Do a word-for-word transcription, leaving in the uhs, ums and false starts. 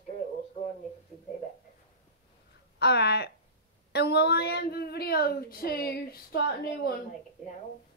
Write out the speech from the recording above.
It will score and you can see payback. Alright. And will I end the video to start a new one? Like now.